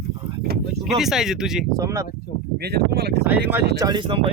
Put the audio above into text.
किती साईज आहे तुझी? सोमनाथ, साईज माझी 40 नंबर.